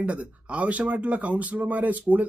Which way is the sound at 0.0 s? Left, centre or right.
Right.